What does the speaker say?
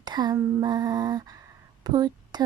dhammā, buddho.